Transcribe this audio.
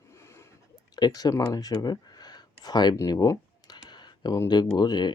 এক্সের মান হিসেবে 5 নিব এবং দেখব যে।